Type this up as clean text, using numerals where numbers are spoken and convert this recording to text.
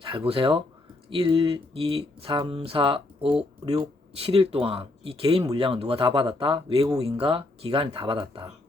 잘 보세요. 1, 2, 3, 4, 5, 6, 7일 동안 이 개인 물량은 누가 다 받았다? 외국인과 기관이 다 받았다.